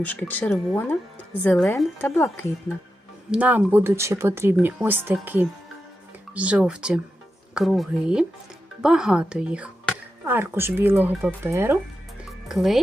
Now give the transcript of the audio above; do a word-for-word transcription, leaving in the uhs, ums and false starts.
Червона, зелена та блакитна. Нам будуть ще потрібні ось такі жовті круги, багато їх, аркуш білого паперу, клей.